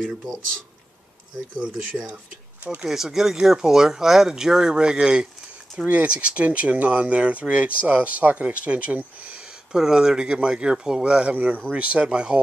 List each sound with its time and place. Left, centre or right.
0.0 s speech: centre
2.9 s speech: centre
5.9 s speech: right
9.7 s speech: centre
11.3 s speech: right